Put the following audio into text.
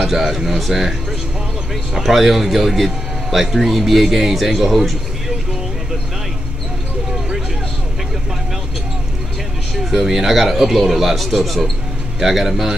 You know what I'm saying? I probably only go get like 3 NBA games. I ain't gonna hold you. Feel me? And I gotta upload a lot of stuff, so y'all gotta mind.